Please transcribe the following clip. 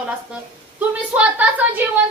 असतं. तुम्ही स्वतःच जीवन.